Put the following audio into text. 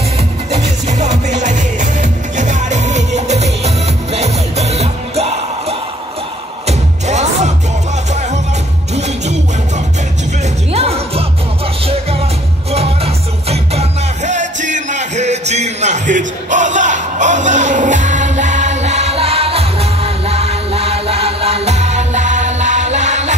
The music pumping like this. Your body hitting the beat. Me vuelve loco. Essa bola vai rolar, mundo é tapete verde. Quando a bola chega lá, coração fica na rede, na rede, na rede. Olá, olá.